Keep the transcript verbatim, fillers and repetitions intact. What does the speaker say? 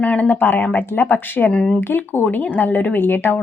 ആണെന്ന് പറയാൻ പറ്റില്ല, പക്ഷേ എങ്കിൽ കൂടി നല്ലൊരു വലിയ ടൗൺ.